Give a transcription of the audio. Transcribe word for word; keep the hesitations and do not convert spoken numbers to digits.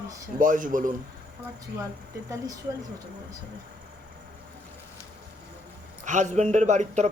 বয়স বলুন। আমার চুয়াল তেতাল্লিশ চুয়াল্লিশ বছর বয়স হবে। হাজব্যান্ডের বাড়ির তরফ।